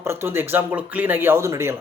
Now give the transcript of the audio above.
ಪ್ರತಿಯೊಂದು ಎಕ್ಸಾಮ್ಗಳು ಕ್ಲೀನಾಗಿ ಯಾವುದು ನಡೆಯಲ್ಲ.